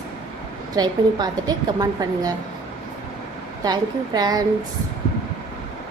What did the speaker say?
Try பண்ணி பார்த்துட்டு comment பண்ணுங்கள். Thank you friends.